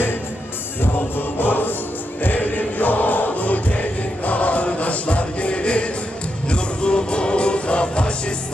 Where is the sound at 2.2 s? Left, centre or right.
Left.